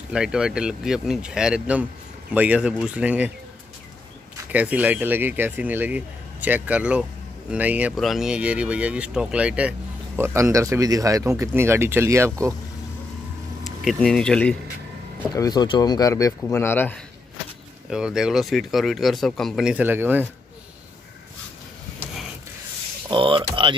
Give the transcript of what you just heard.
लाइटें वाइटें लग गई अपनी झहर एकदम। भैया से पूछ लेंगे कैसी लाइटें लगी कैसी नहीं लगी, चेक कर लो, नई है पुरानी है। ये रही भैया की स्टॉक लाइट है। और अंदर से भी दिखा देता हूँ कितनी गाड़ी चली है आपको, कितनी नहीं चली। कभी सोचो ओमकार बेवकूफ़ बना रहा है। और देख लो सीट कवर वीट कवर सब कंपनी से लगे हुए हैं। और आज।